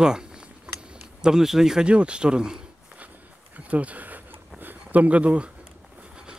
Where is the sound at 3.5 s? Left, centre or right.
Right.